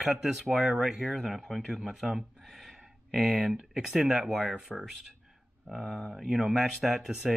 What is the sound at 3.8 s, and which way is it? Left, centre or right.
Speech, centre.